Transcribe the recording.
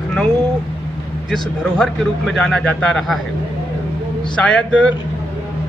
लखनऊ जिस धरोहर के रूप में जाना जाता रहा है, शायद।